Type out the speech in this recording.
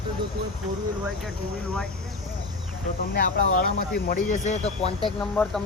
જોતું હોય, four wheel હોય કે ટુ વ્હીલ હોય, તો તમને આપણા વાળામાંથી મળી જશે. તો કોન્ટેક નંબર તમને.